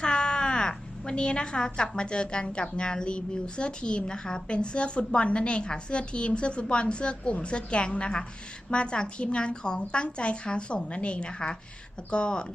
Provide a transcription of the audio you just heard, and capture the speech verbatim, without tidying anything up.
ค่ะ วันนี้นะคะกลับมาเจอกันกับงานรีวิวเสื้อทีมนะคะ เป็นเสื้อฟุตบอลนั่นเองค่ะ เสื้อทีม เสื้อฟุตบอล เสื้อกลุ่ม เสื้อแก๊งนะคะ มาจากทีมงานของตั้งใจค้าส่งนั่นเองนะคะ แล้วก็